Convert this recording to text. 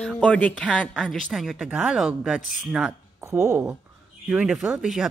Or they can't understand your Tagalog. That's not cool. You're in the Philippines, you have